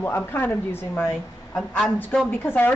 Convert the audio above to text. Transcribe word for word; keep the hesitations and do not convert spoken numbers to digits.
Well, I'm kind of using my, I'm, I'm going, because I already